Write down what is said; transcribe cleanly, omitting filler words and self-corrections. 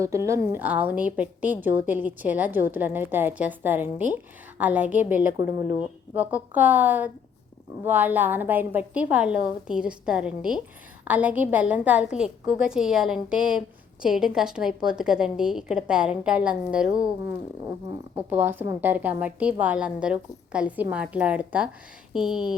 జ్యోతుల్లో ఆవు నెయ్యి పెట్టి జ్యోతి వెలిగించేలా జ్యోతులు అనేవి తయారు చేస్తారండి. అలాగే బెల్ల కుడుములు ఒక్కొక్క వాళ్ళ ఆనవాయిని బట్టి వాళ్ళు తీరుస్తారండి. అలాగే బెల్లం తాలూకులు ఎక్కువగా చేయాలంటే చేయడం కష్టమైపోద్ది కదండి. ఇక్కడ పేరెంట్ వాళ్ళందరూ ఉపవాసం ఉంటారు కాబట్టి వాళ్ళందరూ కలిసి మాట్లాడుతూ ఈ.